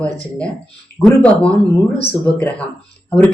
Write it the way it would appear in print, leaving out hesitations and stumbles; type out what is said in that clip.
வச்சுங்க. குரு பகவான் முழு சுபகிரகம். அவருக்கு.